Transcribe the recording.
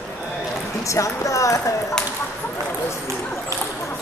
强的。